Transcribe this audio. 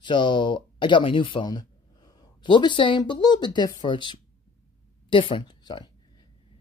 So I got my new phone. It's a little bit same, but a little bit different. Different, sorry.